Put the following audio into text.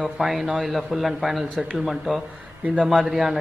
ஃபைனோ இல்லை full and final செட்டில்மெண்ட்டோ இந்த மாதிரியான.